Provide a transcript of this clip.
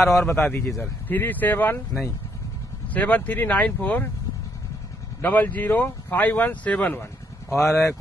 और बता दीजिए सर। 37 नहीं 7394005171। और।